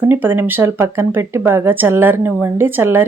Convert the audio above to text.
10 నిమిషాలు పక్కన పెట్టి బాగా చల్లారనివ్వండి. చల్లారి.